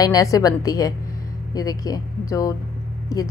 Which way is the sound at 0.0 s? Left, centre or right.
Centre.